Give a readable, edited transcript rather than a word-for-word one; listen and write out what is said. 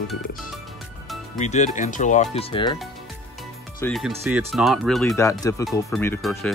Look at this. We did interlock his hair, so you can see it's not really that difficult for me to crochet.